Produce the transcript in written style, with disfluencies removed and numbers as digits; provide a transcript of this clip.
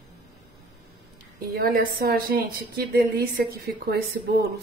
E olha só, gente, que delícia que ficou esse bolo.